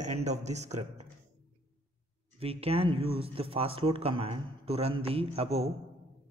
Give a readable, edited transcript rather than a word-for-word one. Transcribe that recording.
End of the script. We can use the fastload command to run the above.